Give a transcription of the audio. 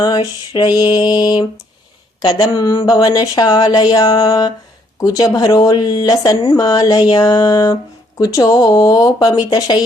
ಆಶ್ರಯೇ. ಕದಂಬವನಶಾಲಯ ಕುಚಭರೋಲ್ಲಸನ್ಮಾಲಯ ಕುಚೋಪಮಿತ.